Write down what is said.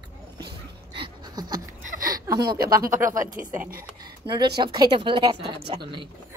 আম্মুকে bumper offer দিছে, noodles সব খাইতে পারলে এক কাপ চা।